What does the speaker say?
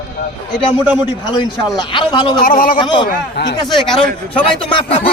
এটা মোটামুটি ভালো ইনশাআল্লাহ, আরো ভালো আরো ভালো করতে হবে। ঠিক আছে, কারণ সবাই তো মাপটা।